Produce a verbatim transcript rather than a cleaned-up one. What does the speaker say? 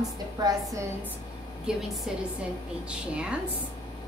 The presence, giving citizen a chance.